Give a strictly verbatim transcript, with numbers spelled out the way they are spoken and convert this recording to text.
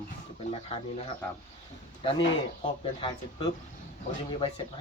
จะเป็นราคานี้นะครับ ครับ แล้วนี่พอเปลี่ยนถ่ายเสร็จปุ๊บผมจะมีใบเสร็จมา